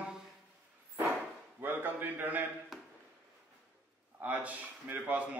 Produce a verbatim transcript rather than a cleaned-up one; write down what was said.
Welcome to internet. आज मेरे पास।